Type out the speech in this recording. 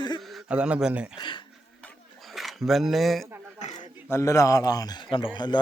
അതാണ് ബെന്ന്. ബെന്ന് നല്ലൊരാളാണ് കണ്ടോ.